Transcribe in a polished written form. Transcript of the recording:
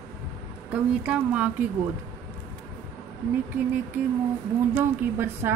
कविता माँ की गोद। निक्की निक्की बूंदों की बरसात।